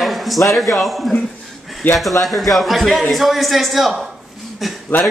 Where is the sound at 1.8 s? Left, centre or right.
Left.